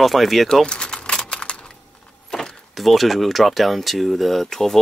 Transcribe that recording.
Off my vehicle, the voltage will drop down to the 12 volt.